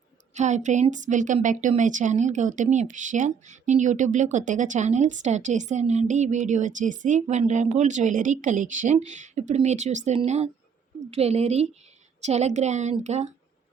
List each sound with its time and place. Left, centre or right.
0.3 s a woman's voice: right